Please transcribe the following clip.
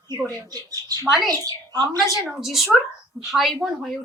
গড়ে ওঠে। মানে আমরা যেন যিশুর ভাই বোন হয়ে।